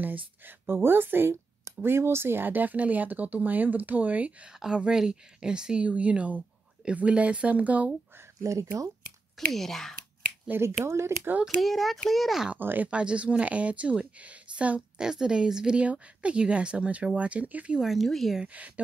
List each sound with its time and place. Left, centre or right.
0.0 s speech: right
0.7 s speech: right
4.5 s a woman's voice: centre
5.8 s speech: right
9.5 s speech: centre
10.6 s speech: right
11.4 s speech: centre
12.5 s speech: right
12.8 s speech: right
15.0 s a woman's voice: centre; by 17.7 s right
17.7 s speech: centre
18.0 s speech: centre
18.6 s speech: right